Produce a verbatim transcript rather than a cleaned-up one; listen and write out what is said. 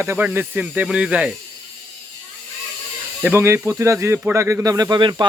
পারেন নিশ্চিন্তে এবং নির্দ্বিধায়। এবং এই প্রতিটা যে প্রোডাক্টে কিন্তু আপনি পাবেন।